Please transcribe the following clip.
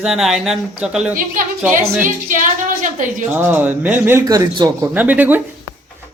આયના ચકલ. એમ કે અમે બે છીએ, ચાર જણો છે એમ થઈ ગયો. હા, મેલ મેલ કરી ચોકો ના બેટે કોઈ.